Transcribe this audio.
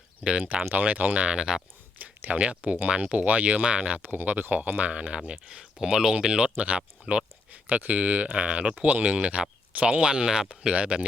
เดินตามท้องไร่ท้องนานะครับ แถวเนี้ยปลูกมันปลูกว่าเยอะมากนะครับ ผมก็ไปขอเข้ามานะครับเนี่ยผมมาลงเป็นรถนะครับรถก็คือรถพ่วงหนึ่งนะครับ2 วันนะครับ เหลือแบบนี้